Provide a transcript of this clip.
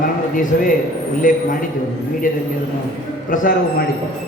ದಿವಸವೇ ಉಲ್ಲೇಖ ಮಾಡಿದ್ದೆವು, ಮೀಡಿಯಾದಲ್ಲಿ ಅದನ್ನು ಪ್ರಸಾರವೂ ಮಾಡಿದ್ದೆವು.